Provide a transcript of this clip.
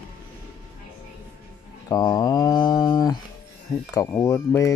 Có cổng USB.